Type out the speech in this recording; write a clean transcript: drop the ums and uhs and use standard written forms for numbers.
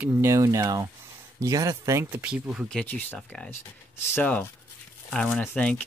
No, no. You gotta thank the people who get you stuff, guys. So, I want to thank